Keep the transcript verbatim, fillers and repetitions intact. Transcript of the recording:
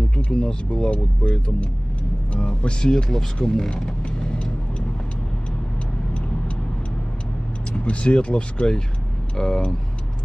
Тут у нас была вот по этому, по Сиэтловскому, по Сиэтловской.